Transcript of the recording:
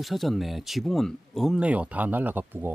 부서졌네. 지붕은 없네요. 다 날라가 뿌고.